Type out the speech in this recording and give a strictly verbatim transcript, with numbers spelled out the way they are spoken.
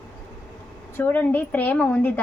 చూడండి, ప్రేమ ఉంది.